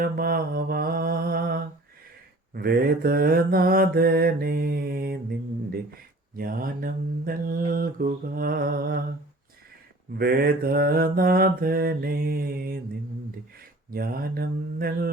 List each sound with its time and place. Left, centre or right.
0.0 s mantra: right
6.3 s mantra: right
10.2 s mantra: right
13.6 s speech: right